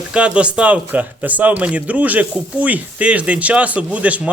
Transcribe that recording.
Швидка доставка. Писав мені: "Друже, купуй, тиждень часу будеш